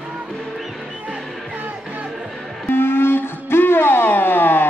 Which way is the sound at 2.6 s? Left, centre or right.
Left.